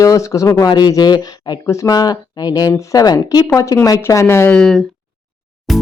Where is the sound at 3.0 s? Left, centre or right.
Left.